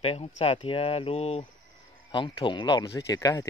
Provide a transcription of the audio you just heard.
Peb hoob txaj thiab lub hoob thoom loj no xwb ces kab hais tias.